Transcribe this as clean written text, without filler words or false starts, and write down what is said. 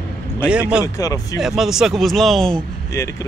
Like, they could have cut a few. That mother sucker was long. Yeah, they could.